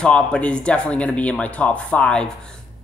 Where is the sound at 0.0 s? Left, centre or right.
Centre.